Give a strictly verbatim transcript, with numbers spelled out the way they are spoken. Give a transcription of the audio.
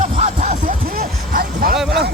พาแท้เสียทีให้ มาเลยมาเลย